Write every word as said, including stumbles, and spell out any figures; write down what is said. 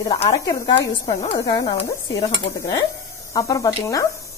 இதில் அரைக்கிறதுக்காக யூஸ் பண்ணணும். அதுக்காக நான் வந்து சீரகம் போட்டுக்கிறேன். அப்புறம் பார்த்தீங்கன்னா